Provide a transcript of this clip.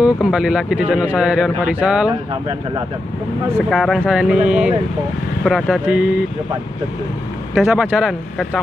Kembali lagi di channel saya Rian Farizal. Sekarang saya ini berada di Desa Pajaran,